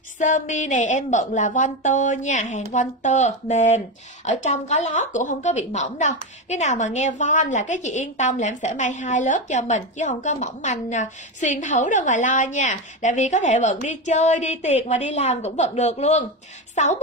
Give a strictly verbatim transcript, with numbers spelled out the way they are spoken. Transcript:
Sơ mi này em bận là Vonter nha, hàng Vonter mềm, ở trong có lót cũng không có bị mỏng đâu. Cái nào mà nghe Von là cái chị yên tâm là em sẽ may hai lớp cho mình, chứ không có mỏng manh xuyên thấu đâu mà lo nha. Tại vì có thể bận đi chơi, đi tiệc mà đi làm cũng bận được luôn. Sáu.